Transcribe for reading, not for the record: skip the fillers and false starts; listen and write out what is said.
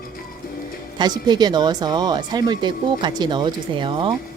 다시팩에 넣어서 삶을 때 꼭 같이 넣어주세요.